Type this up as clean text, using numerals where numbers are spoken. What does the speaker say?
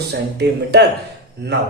Centimetre. Now.